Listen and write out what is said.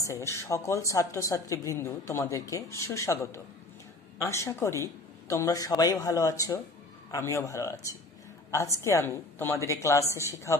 সকল ছাত্রছাত্রীবৃন্দ তোমাদেরকে সুস্বাগত। আশা করি তোমরা সবাই ভালো আছো, আমিও ভালো আছি। আজকে আমি তোমাদের ক্লাসে শেখাবো।